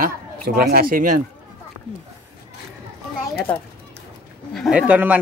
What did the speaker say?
Ha? Sobrang asim yan. Ito. Ito naman.